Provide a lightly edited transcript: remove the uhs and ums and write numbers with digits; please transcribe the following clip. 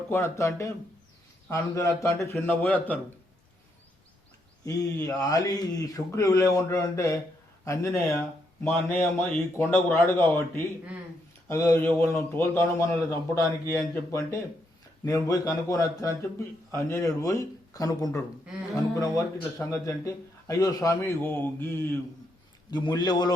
పట్టుకొని వస్తా అంటే ఆనందం వస్తా అంటే చిన్న పోయి వస్తారు. ఈ ఆలి ఈ సుగ్రీవులు ఏమంటాడంటే, ఆంజనేయ మా అన్నయ్య ఈ కొండకు రాడు కాబట్టి అదే ఎవరిని తోలుతాను మనల్ని చంపడానికి అని చెప్పంటే నేను పోయి కనుక్కొని వస్తానని చెప్పి ఆంజనేయుడు పోయి కనుక్కుంటాడు. కనుక్కునే వారికి ఇట్లా సంగతి అంటే, అయ్యో స్వామి, ఈ ముల్లె.